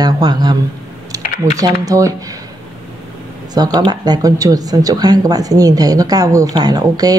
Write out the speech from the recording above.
Là khoảng 100 thôi. Do các bạn đặt con chuột sang chỗ khác, các bạn sẽ nhìn thấy nó cao vừa phải là ok.